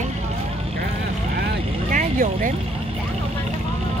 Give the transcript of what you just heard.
Cá vồ đếm.